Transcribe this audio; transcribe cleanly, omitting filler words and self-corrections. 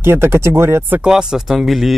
Это категория C-класс, автомобиль.